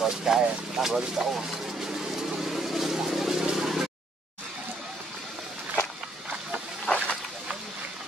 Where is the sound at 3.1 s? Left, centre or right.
Centre.